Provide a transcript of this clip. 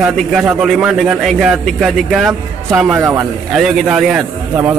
315 dengan EGA 33 sama kawan. Ayo kita lihat sama-sama.